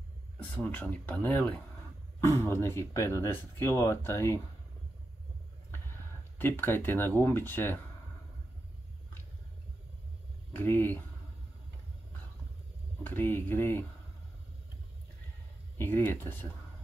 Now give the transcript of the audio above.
Sunčani paneli od nekih 5 do 10 kW i tipkajte na gumbiće, grij, grij, grij i grijete se.